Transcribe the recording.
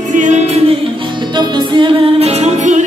Mit Duft des.